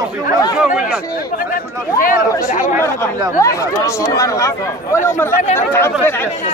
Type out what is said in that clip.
21 مرأة، ولو مرأة.